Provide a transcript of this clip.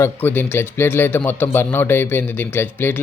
Truck దీని clutch ప్లేట్లు అయితే మొత్తం బర్న్అవుట్ అయిపోయింది. దీని క్లచ్ ప్లేట్లు.